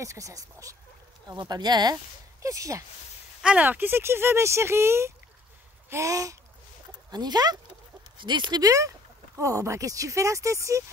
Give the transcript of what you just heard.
Est-ce que ça se mange? On voit pas bien, hein? Qu'est-ce qu'il y a? Alors, qui c'est qui veut, mes chéris? Eh? On y va? Je distribue? Oh, bah, qu'est-ce que tu fais là, Stécie?